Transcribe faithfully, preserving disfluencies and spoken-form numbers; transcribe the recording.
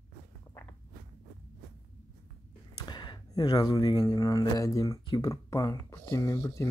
Жазу дегенде мынандай әдемі киберпанк бірдеме бірдеме.